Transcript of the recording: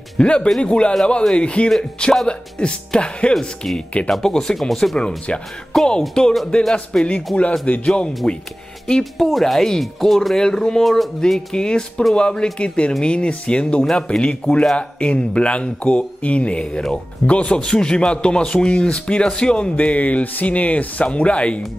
La película la va a dirigir Chad Stahelski, que tampoco sé cómo se pronuncia, coautor de las películas de John Wick. Y por ahí corre el rumor de que es probable que termine siendo una película en blanco y negro. Ghost of Tsushima toma su inspiración del cine samurái.